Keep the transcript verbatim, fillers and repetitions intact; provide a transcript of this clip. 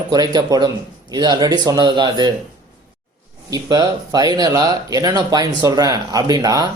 குறைக்கப்படும். இது ஆல்ரெடி சொன்னது தான் இது. இப்போ ஃபைனலாக என்னென்ன பாயிண்ட் சொல்கிறேன் அப்படின்னா.